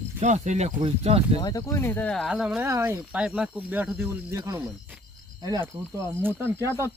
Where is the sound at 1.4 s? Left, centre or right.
Left.